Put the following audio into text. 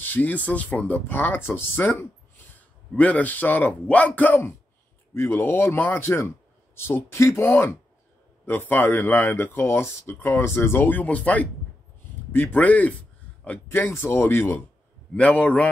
Jesus from the paths of sin, with a shout of welcome, we will all march in. So keep on the firing line. The chorus says, oh, you must fight. Be brave against all evil. Never run.